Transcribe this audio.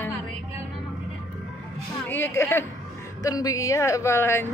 Iya kan. Tun bi iya palanya.